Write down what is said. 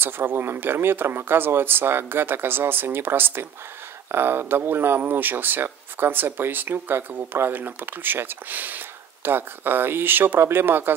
Цифровым амперметром. Оказывается, гад оказался непростым. Довольно мучился. В конце поясню, как его правильно подключать. Так, и еще проблема оказалась.